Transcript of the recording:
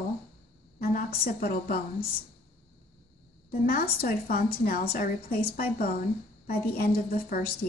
And occipital bones. The mastoid fontanelles are replaced by bone by the end of the first year.